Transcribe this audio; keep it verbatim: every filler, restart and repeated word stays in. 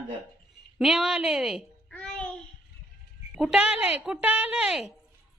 मेव आले वे. कुठं आलंय, कुठं आलंय?